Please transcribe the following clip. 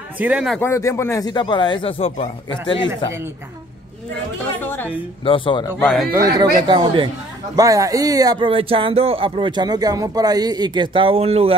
Sirena, ¿cuánto tiempo necesita para esa sopa? Que esté lista. Sirenita. 2 horas. 2 horas. Vaya, entonces creo que estamos bien. Vaya, y aprovechando que vamos por ahí y que está un lugar.